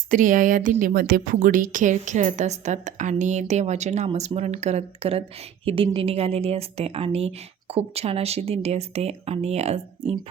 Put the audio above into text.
स्त्रिया या दिंडीमध्ये फुगडी खेळ खेळत असतात आणि देवाचे नामस्मरण करत करत ही दिंडी निघालेली असते आणि खूप छान अशी दिंडी असते आणि.